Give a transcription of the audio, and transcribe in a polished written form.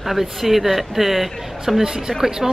I would say that some of the seats are quite small.